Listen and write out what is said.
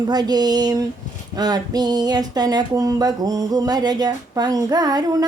ഭജേ. ആത്മീയസ്തനകുംഭകുങ്കുമരജ പങ്കാരുണ.